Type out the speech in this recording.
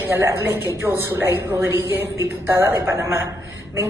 Señalarles que yo, Zulay Rodríguez, diputada de Panamá, me